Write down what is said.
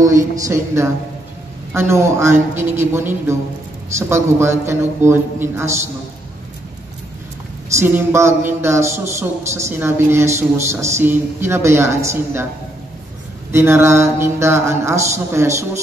Sainda, "Ano an ginigibo nindo sa paghubad kan ugbod nin asno?" Sinimbag ninda sosog sa sinabi ni Jesus asin pinabayaan sinda. Dinara ninda an asno ki Jesus.